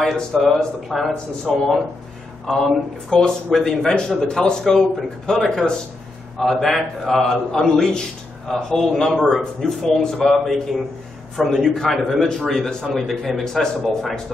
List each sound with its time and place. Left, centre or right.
0.0 s a man's voice: centre
4.2 s a man's voice: centre